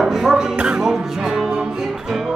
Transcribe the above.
Perfectly rolled joint.